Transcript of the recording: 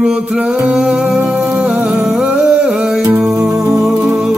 Trajo.